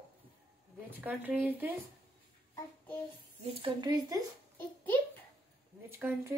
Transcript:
Which country is this? Which country is this? Egypt. Which country?